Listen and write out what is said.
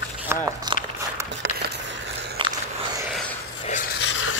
All right.